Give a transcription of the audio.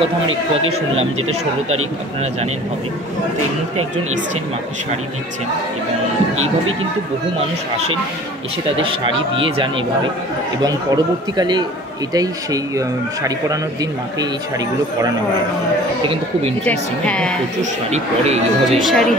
কথা আমরা একটু আগে শুনলাম, যেটা 16 তারিখ আপনারা জানেন হবে। তো এই মুহূর্তে একজন এসছেন, মাকে শাড়ি দিচ্ছেন এবং এইভাবেই কিন্তু বহু মানুষ আসেন, এসে তাদের শাড়ি দিয়ে যান এভাবে। এবং পরবর্তীকালে এটাই সেই শাড়ি পরানোর দিন মাকে এই শাড়িগুলো পরানো হয়। এটা কিন্তু খুব ইন্টারেস্টিং, প্রচুর শাড়ি পরে এইভাবে। শাড়ি।